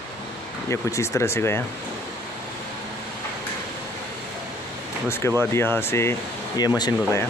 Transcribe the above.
ये कुछ इस तरह से गया। उसके बाद यहाँ से ये मशीन को गया।